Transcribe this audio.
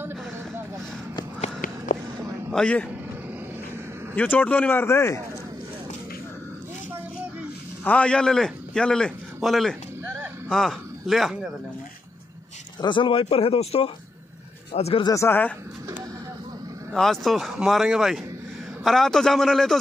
आइए, ये चोट तो नहीं मार दे। हाँ या ले ले, या ले ले, वो ले ले, हाँ ले आ। रसल वाइपर है दोस्तों, अजगर जैसा है। आज तो मारेंगे भाई। अरे आ तो जा, मना ले तो।